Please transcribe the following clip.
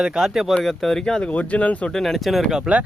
அது கார்த்தியை பொறுத்த வரைக்கும் அதுக்கு ஒரிஜினல்னு சொல்லிட்டு நினைச்சுன்னு இருக்காப்ல.